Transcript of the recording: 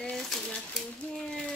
This is nothing here.